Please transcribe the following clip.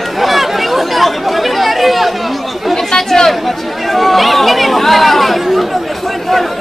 Una pregunta, señor de arriba. ¿Qué pacho? ¿Ustedes tienen un canal de YouTube donde suben todos los